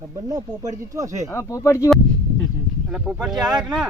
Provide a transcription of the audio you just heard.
ખબર ના પોપટજી ચો છે? હા, પોપટજી. એટલે પોપટજી આયા કે ના?